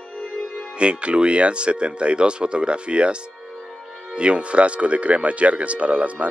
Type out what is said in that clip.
Incluían 72 fotografías y un frasco de crema Jergens para las manos.